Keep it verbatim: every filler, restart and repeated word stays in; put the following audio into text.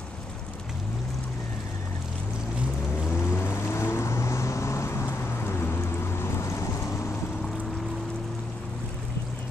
(no speech)